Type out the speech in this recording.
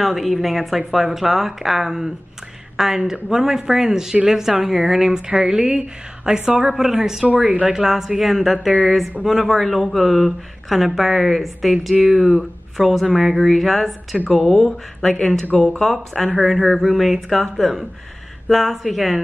Now the evening, it's like 5 o'clock. And one of my friends, she lives down here, her name's Carly. I saw her put in her story like last weekend that there's one of our local kind of bars, they do frozen margaritas to go, like in to-go cups, and her and her roommates got them last weekend.